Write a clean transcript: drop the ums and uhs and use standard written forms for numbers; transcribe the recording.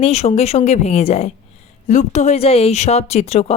সঙ্গে সঙ্গে ভেঙে যায়, লুপ্ত হয়ে যায় এই সব চিত্রকলা।